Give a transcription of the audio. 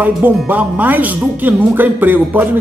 Vai bombar mais do que nunca emprego. Pode me